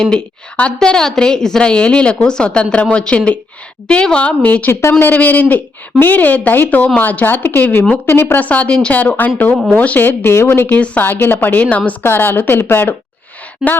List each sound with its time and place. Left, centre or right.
0.0 s a woman's voice: centre
4.7 s speech: left
5.1 s speech: left
8.4 s speech: left
10.3 s speech: left
10.7 s speech: left